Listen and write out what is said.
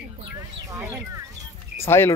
சாயல்.